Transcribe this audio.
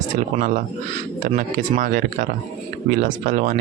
असतील कुणाला तर नक्कीच माघारी करा. विलास पहलवान.